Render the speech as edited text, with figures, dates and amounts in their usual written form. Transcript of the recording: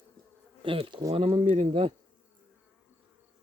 Evet, kovanımın birinde.